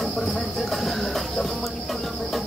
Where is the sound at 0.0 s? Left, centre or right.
Centre.